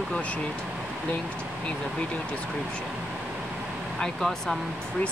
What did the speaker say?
Google Sheet linked in the video description. I got some free.